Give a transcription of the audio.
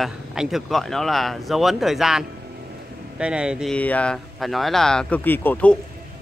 Anh Thực gọi nó là dấu ấn thời gian. Cây này thì phải nói là cực kỳ cổ thụ.